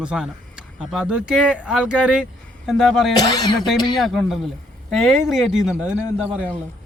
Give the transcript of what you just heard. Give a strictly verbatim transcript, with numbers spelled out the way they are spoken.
സാധനം. അപ്പൊ അതൊക്കെ ആൾക്കാർ എന്താ പറയുക, എന്റർടൈനിങ് ആക്കുന്നുണ്ടല്ലേ, എ ക്രിയേറ്റ് ചെയ്യുന്നുണ്ട്. അതിന് എന്താ പറയാനുള്ളത്?